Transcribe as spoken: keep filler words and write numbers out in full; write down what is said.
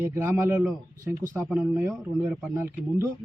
ఏ గ్రామాలలో శంకుస్థాపనలు ఉన్నాయో రెండు వేల పద్నాలుగుకి ముందు.